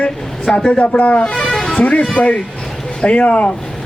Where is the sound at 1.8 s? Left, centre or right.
Left.